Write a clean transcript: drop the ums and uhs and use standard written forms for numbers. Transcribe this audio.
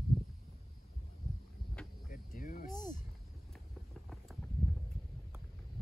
Good deuce.